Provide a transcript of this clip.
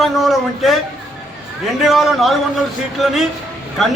రంగంలో ఉంటే 2400 సీట్లని.